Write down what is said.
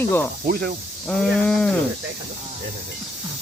이거. 보리새우.